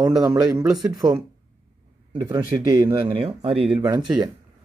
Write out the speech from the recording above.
അതുകൊണ്ട് നമ്മൾ implicit form differentiate ചെയ്യുന്നത് എങ്ങനെയോ ആ രീതിയിൽ വേണം ചെയ്യാൻ.